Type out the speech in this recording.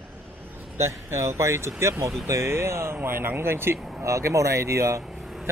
Đây, quay trực tiếp màu thực tế ngoài nắng cho anh chị. Cái màu này thì